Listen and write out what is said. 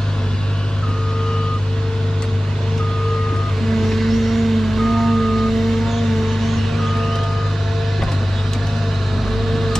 (no speech)